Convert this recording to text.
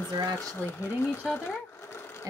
Are actually hitting each other.